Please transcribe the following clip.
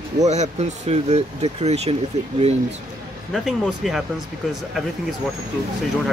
What happens to the decoration if it rains? Nothing mostly happens because everything is waterproof, so you don't have